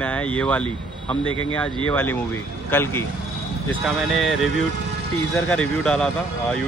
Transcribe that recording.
है ये वाली, हम देखेंगे आज ये वाली मूवी कल्कि, जिसका मैंने रिव्यू, टीज़र का रिव्यू डाला था।